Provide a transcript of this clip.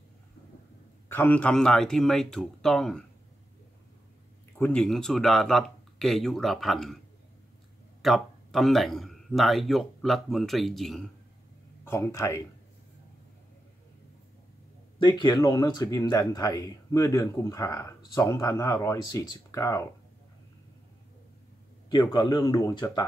คำทำนายที่ไม่ถูกต้อง คุณหญิงสุดารัตน์เกยุราพันธ์ กับตำแหน่งนายกรัฐมนตรีหญิง ของไทย ได้เขียนลงหนังสือพิมพ์แดนไทยเมื่อเดือนกุมภาพันธ์ 2549 เกี่ยวกับเรื่องดวงชะตา